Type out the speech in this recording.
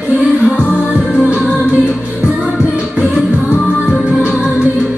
It harder on me. Don't make it harder on me.